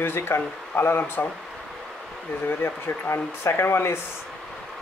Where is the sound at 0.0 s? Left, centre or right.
Left.